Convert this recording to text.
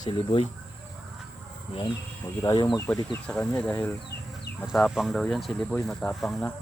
Si Liboy. Yan, huwag tayong magpadikit sa kanya dahil matapang daw yan si Liboy, matapang na.